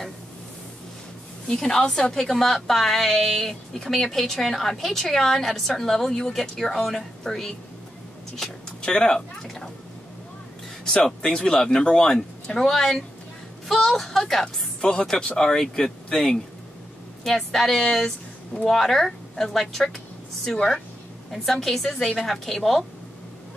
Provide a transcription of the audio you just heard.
You can also pick them up by becoming a patron on Patreon. At a certain level, you will get your own free t-shirt. Check it out. Check it out. So, things we love. Number one. Number one, full hookups. Full hookups are a good thing. Yes, that is water, electric, sewer. In some cases, they even have cable.